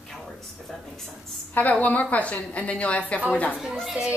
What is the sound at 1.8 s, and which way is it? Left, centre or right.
A woman's voice, left.